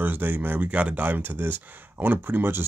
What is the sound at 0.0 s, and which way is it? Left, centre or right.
Speech, right.